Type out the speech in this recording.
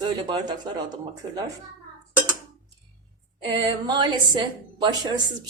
Böyle bardaklar aldım, bakırlar. Maalesef başarısız bir